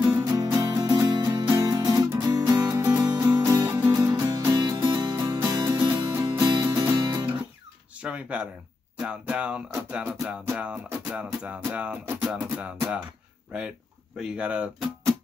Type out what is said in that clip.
Strumming pattern. Down, down, up, down, up, down, down, up, down, up, down, down, up, down, up, down, down, right? But you gotta.